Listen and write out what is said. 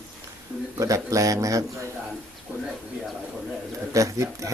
ก็ดัดแปลงนะครับ แต่ที่